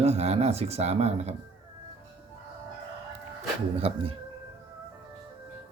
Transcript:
นื้อหาน่าศึกษามากนะครับ ดูนะครับนี่